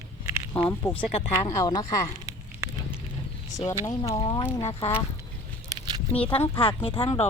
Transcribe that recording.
หอมปลูกใส่กระถางเอาเนาะค่ะ สวนน้อยๆนะคะ มีทั้งผักมีทั้งดอก